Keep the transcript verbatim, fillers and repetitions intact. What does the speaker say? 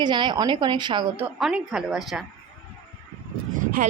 জানাই অনেক অনেক স্বাগত, অনেক ভালোবাসা। হ্যালো।